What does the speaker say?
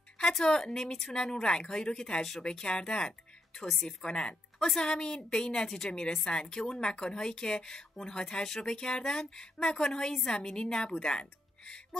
حتی نمی‌تونن اون رنگ‌هایی رو که تجربه کردند توصیف کنند. واسه همین به این نتیجه می‌رسن که اون مکان‌هایی که اون‌ها تجربه کردن مکان‌های زمینی نبودند.